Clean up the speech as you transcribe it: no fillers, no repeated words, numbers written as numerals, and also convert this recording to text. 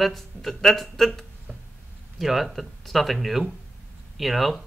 That's nothing new, you know.